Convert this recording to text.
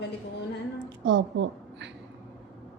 Balik ko na ano. Opo.